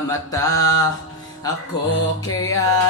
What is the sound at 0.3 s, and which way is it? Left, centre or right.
Music, centre.